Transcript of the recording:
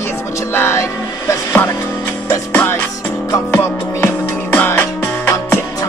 Is what you like. Best product, best price. Come fuck with me, I'ma do you right. I'm tip top.